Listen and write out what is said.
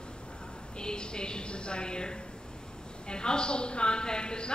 AIDS patients in Zaire. And household contact is